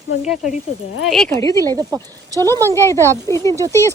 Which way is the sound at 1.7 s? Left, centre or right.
Centre.